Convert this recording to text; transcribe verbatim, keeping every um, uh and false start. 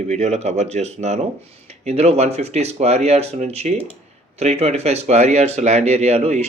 వీడియోలో కవర్ చేస్తున్నాను. ఇందులో one fifty square yards నుంచి three twenty five square yards land ఏరియాలో.